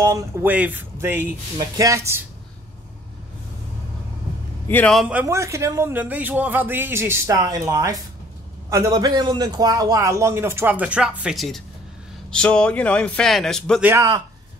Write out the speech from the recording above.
One with the maquette. You know, I'm working in London. These won't have had the easiest start in life. And they'll have been in London quite a while, long enough to have the trap fitted. So, you know, in fairness, but they are.